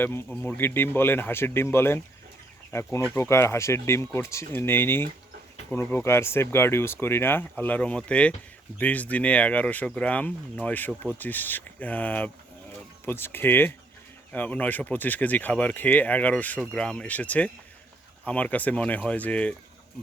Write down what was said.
মুরগির ডিম বলেন, হাঁসের ডিম বলেন, কোনো প্রকার হাঁসের ডিম করছি নেইনি, কোনো প্রকার সেফগার্ড ইউজ করি না। আল্লাহর রহমতে 20 দিনে 1100 গ্রাম 925 খেয়ে, 925 কেজি খাবার খেয়ে 1100 গ্রাম এসেছে। আমার কাছে মনে হয় যে।